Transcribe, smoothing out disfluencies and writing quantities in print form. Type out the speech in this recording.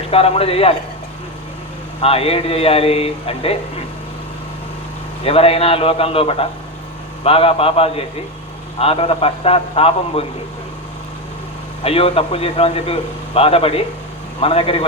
పరిష్కారం కూడా చేయాలి. ఏంటి చేయాలి అంటే, ఎవరైనా లోకం లోపట బాగా పాపాలు చేసి ఆ తర్వాత పశ్చాత్తాపం పొంది అయ్యో తప్పులు చేసినామని చెప్పి బాధపడి మన దగ్గరికి.